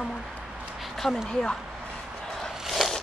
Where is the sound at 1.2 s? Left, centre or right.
Centre.